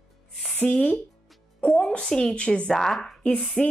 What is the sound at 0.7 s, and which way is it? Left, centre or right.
Speech, centre.